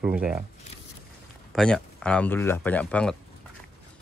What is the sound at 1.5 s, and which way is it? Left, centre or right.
A man's voice, centre.